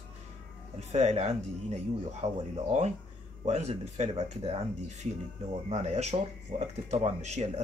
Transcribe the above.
الفاعل عندي هنا you يحول إلى I، وأنزل بالفعل بعد كده عندي feel اللي هو بمعنى يشعر، وأكتب طبعا مشيئة.